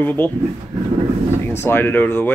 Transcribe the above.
Movable, so you can slide it out of the way.